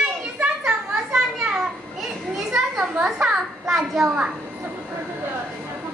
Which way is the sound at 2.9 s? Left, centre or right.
Right.